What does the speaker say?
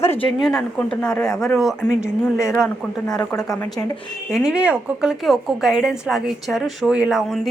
Genuine అనుకుంటున్నారు, ఎవరు I mean genuine లేరు అనుకుంటున్నారో కూడా కమెంట్ చేయండి. ఎనీవే ఒక్కొక్కరికి ఒక్కొక్క గైడెన్స్ లాగా ఇచ్చారు. షో ఇలా ఉంది.